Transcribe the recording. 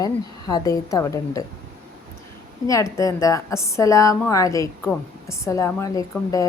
ഹദൈത്ത് അവിടെ ഉണ്ട്. ഇനി അടുത്തത് എന്താ? അസ്സലാമു അലൈക്കും. അസ്സലാമു അലൈക്കും.